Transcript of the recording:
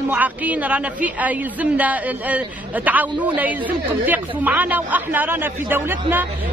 المعاقين رانا فئة يلزمنا تعاونونا، يلزمكم تقفوا معنا، وإحنا رانا في دولتنا.